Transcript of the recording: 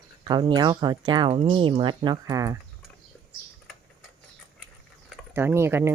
ข้าวเหนียวข้าวเจ้ามีหมดเนาะค่ะ ตอนนี้ก็